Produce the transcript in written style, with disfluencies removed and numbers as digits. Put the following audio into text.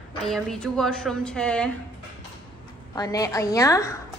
અહીંયા બીજું વોશરૂમ છે અને અહીંયા.